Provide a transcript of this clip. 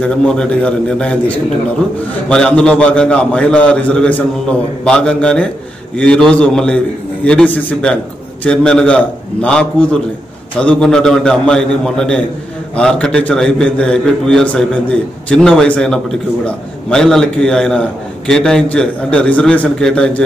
జగన్మోహన్ రెడ్డి గారు నిర్ణయాలు తీసుకుంటున్నారు. మరి అందులో భాగంగా ఆ మహిళా రిజర్వేషన్లో భాగంగానే ఈరోజు మళ్ళీ ఏడీసీసీ బ్యాంక్ చైర్మన్గా నా కూతుర్ని, చదువుకున్నటువంటి అమ్మాయిని మొన్ననే ఆర్కిటెక్చర్ అయిపోయి 2 years అయిపోయింది. చిన్న వయసు అయినప్పటికీ కూడా మహిళలకి ఆయన కేటాయించే అంటే రిజర్వేషన్ కేటాయించే.